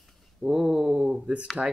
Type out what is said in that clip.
Oh, this tiger.